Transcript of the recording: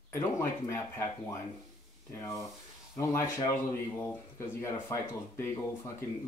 I don't like Map Pack 1. You know, I don't like Shadows of Evil because you got to fight those big old fucking